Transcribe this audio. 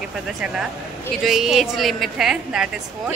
पता चला कि जो एज लिमिट है that is for.